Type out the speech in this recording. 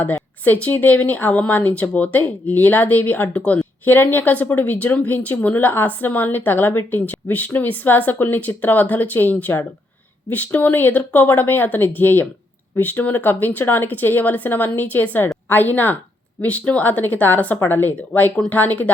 శచీదేవిని అవమానించబోతే లీలాదేవి అడ్డుకొంది. హిరణ్యకశిపుడు విజృంభించి మునుల ఆశ్రమాల్ని తగలబెట్టించాడు. విష్ణు విశ్వాసకుల్ని చిత్రవధలు చేయించాడు. విష్ణువును ఎదుర్కోవడమే అతని ధ్యేయం. విష్ణువును కవ్వించడానికి చేయవలసినవన్నీ చేశాడు. అయినా విష్ణువు అతనికి తారసపడలేదు. వైకుంఠానికి.